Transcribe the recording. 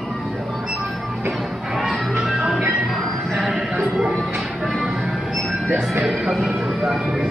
Yes, they're cousins of.